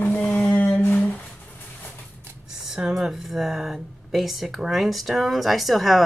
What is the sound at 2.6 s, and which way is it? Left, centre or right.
Speech, centre.